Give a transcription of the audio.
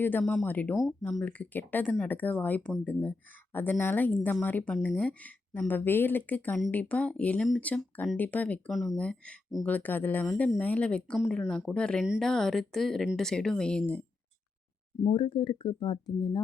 ஆயுதமாக மாறிடும். நம்மளுக்கு கெட்டது நடக்க வாய்ப்பு உண்டுங்க. அதனால் இந்த மாதிரி பண்ணுங்கள். நம்ம வேலுக்கு கண்டிப்பாக எலுமிச்சம் கண்டிப்பாக வைக்கணுங்க. உங்களுக்கு அதில் வந்து மேலே வைக்க முடியலனா கூட ரெண்டாக அறுத்து ரெண்டு சைடும் வையுங்க. முருகருக்கு பார்த்தீங்கன்னா.